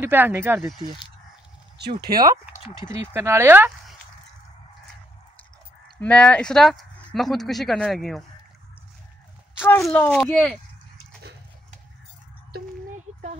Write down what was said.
मेरी भैन ने कर दी है। झूठे हो, झूठी तारीफ करने वाले हो। मैं इस तरह मैं खुदकुशी करने लगी हूँ। कर लो ये। तुमने ही कहा।